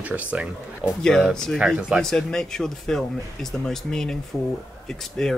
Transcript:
Interesting of the character's life. He said make sure the film is the most meaningful experience.